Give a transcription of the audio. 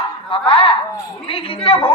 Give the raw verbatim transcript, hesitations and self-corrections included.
పాపా, మీకు ఇచ్చే.